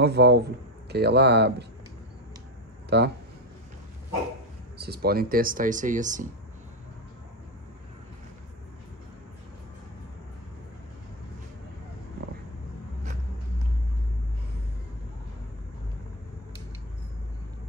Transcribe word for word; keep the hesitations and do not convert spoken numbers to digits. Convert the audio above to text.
Válvula, que aí ela abre, tá? Vocês podem testar isso aí assim. Ó.